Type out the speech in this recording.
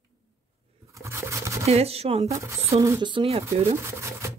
Evet, şu anda sonuncusunu yapıyorum.